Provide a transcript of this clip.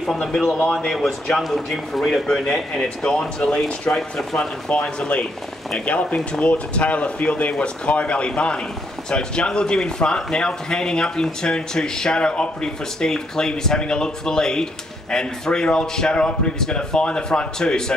From the middle of the line there was Jungle Jim for Rita Burnett, and it's gone to the lead, straight to the front and finds the lead. Now galloping towards the tail of the field there was Kai Valley Barney. So it's Jungle Jim in front, now handing up in turn two Shadow Operative for Steve Cleve is having a look for the lead, and 3-year-old Shadow Operative is going to find the front two. So